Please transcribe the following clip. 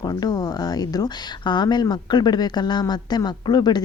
ಇದ್ದರು. ಆಮೇಲೆ ಮಕ್ಕಳು ಬಿಡಬೇಕಲ್ಲ, ಮತ್ತು ಮಕ್ಕಳು ಬಿಡದೆ.